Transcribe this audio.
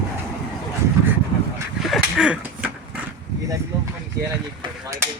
ఈ దగ్గరలో మనకి చేయాలని చెప్పారు మనకి.